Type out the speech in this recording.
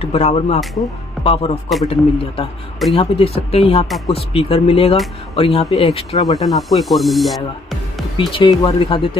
बराबर में आपको पावर ऑफ का बटन मिल जाता है। और यहाँ पे देख सकते हैं यहाँ पे आपको स्पीकर मिलेगा और यहाँ पे एक्स्ट्रा बटन आपको एक और मिल जाएगा। तो पीछे एक बार दिखा देते।